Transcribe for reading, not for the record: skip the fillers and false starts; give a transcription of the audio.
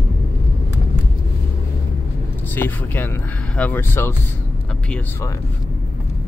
See if we can have ourselves a PS5.